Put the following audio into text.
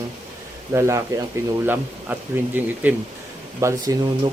Lalaki ang kinulam at duwendeng itim. Bali sinunog.